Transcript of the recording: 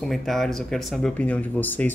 Comentários, eu quero saber a opinião de vocês.